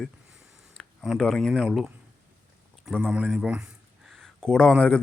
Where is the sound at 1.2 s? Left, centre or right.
Centre.